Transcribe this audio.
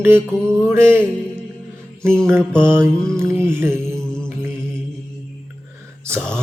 കൂടെ നിങ്ങൾ പായുന്നില്ല എങ്കിൽ.